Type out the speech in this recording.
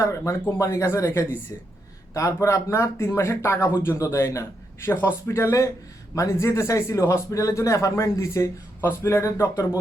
মানে কোম্পানির কাছে রেখে দিচ্ছে। তারপরে আপনার 3 মাসের টাকা পর্যন্ত দেয় না। সে হসপিটালে মানে যেতে চাইছিল, হসপিটালের জন্য অ্যাপার্টমেন্ট দিছে, হসপিটালের ডক্টর।